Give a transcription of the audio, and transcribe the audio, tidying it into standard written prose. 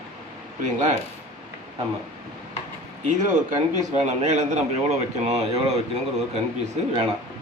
புரியுங்களா? ஆமாம், இதில் ஒரு கன்ஃபியூஸ் வேணாம். மேலேருந்து நம்ம எவ்வளோ வைக்கணும் எவ்வளோ வைக்கணுங்கிற ஒரு கன்ஃபியூஸு வேணாம்.